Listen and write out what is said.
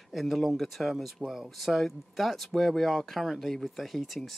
in the longer term as well. So that's where we are currently with the heating